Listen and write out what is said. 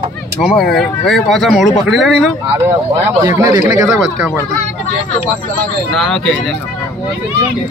ભાઈ, પાછા મોડું પકડી લે ને. देखने देखने कैसा बचका पड़ता। ના કે.